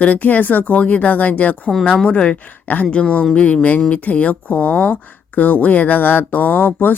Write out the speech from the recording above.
그렇게 해서 거기다가 이제 콩나물을 한 주먹 미리 맨 밑에 넣고 그 위에다가 또.